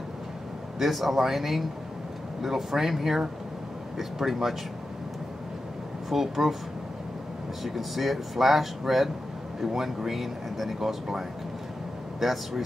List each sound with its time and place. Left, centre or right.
0.7 s speech: centre
6.0 s speech: centre
7.6 s speech: centre